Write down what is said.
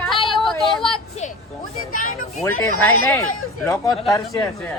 થાય એવો તો અવાજ છે. ઉલટી થાય નહીં, લોકો તરસે છે.